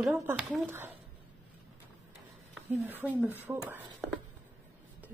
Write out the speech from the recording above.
Là, par contre, il me faut.